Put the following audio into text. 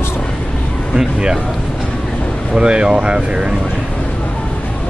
Store. Yeah. What do they all have here anyway?